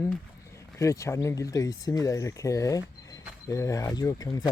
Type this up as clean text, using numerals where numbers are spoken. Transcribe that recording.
그렇지 않는 길도 있습니다. 이렇게 아주 경사.